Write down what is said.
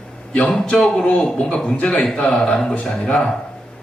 영적으로 뭔가 문제가 있다라는 것이 아니라.